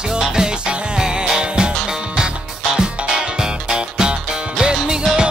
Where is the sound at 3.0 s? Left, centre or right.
Centre.